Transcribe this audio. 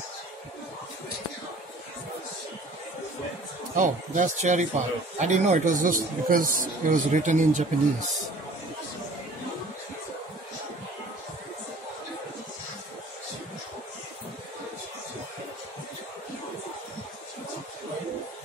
Oh, that's cherry pie. I didn't know it was just because it was written in Japanese.